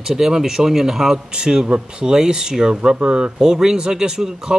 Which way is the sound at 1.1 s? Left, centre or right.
Right.